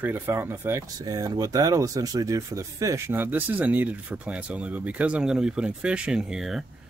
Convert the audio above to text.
Create a fountain effect, and what that'll essentially do for the fish, now this isn't needed for plants only, but because I'm going to be putting fish in here,